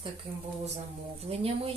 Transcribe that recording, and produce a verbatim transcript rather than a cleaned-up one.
Таким було замовлення моє.